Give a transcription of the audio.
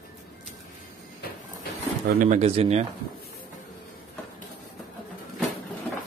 Lalu ini magazinnya.